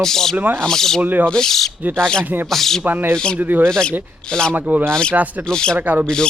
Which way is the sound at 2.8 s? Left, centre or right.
Right.